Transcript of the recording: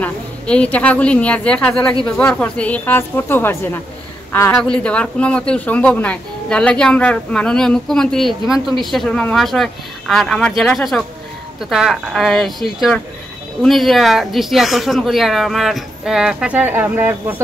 না। এই টাকাগুলি নিয়ে যে কাজে লাগি ব্যবহার করছে, এই কাজ করতেও পারছে না। আর টাকাগুলি দেওয়ার কোনো মতেও সম্ভব নয়। যার লাগে আমরা মাননীয় মুখ্যমন্ত্রী হিমন্ত বিশ্ব শর্মা মহাশয় আর আমার জেলা শাসক তথা শিলচর উনি দৃষ্টি আকর্ষণ করি আর আমার কাছে আমরা।